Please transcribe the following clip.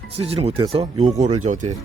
쓰지를 못해서 요거를 이제 어디